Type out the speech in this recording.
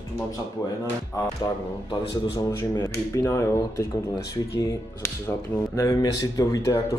Tu mám zapojené a tak no, tady se to samozřejmě vypíná, jo, teď to nesvítí, zase zapnu. Nevím, jestli to víte, jak to